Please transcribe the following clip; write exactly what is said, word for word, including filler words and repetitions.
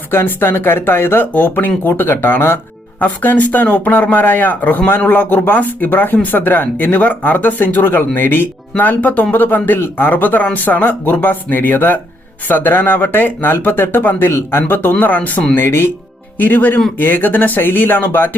അഫ്ഗാനിസ്ഥാന് കരുത്തായത് opening കൂട്ടുകെട്ടാണ്. Afghanistan ഓപ്പണർമാരായ Rahmanullah Gurbaz, Ibrahim Zadran എന്നിവർ അർദ്ധ സെഞ്ചുറികൾ നേടി. നാൽപ്പത്തൊമ്പത് പന്തിൽ അറുപത് റൺസാണ് ഗുർബാസ് നേടിയത്. സദ്രാനാവട്ടെ നാൽപ്പത്തെട്ട് പന്തിൽ അൻപത്തൊന്ന് റൺസും നേടി. ഇരുവരും ഏകദിന ശൈലിയിലാണ് ബാറ്റ്.